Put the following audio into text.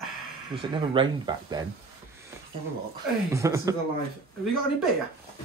Because it never rained back then. Have a look. Hey, this is a life. Have you got any beer?